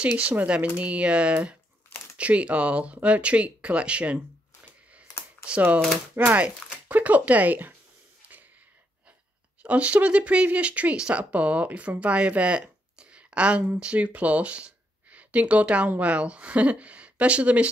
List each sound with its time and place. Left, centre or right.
0.0 s speech: centre
5.4 s speech: centre
9.6 s speech: centre